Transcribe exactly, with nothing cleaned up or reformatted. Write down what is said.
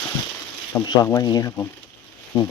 ทำซองไว้อย่างนี้ครับผม